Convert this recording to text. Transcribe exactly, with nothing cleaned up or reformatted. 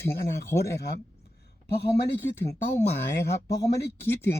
ถึงอนาคตไงครับ เพราะเขาไม่ได้คิดถึงเป้าหมายครับ เพราะเขาไม่ได้คิดถึง